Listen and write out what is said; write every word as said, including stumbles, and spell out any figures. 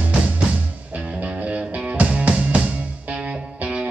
(no speech)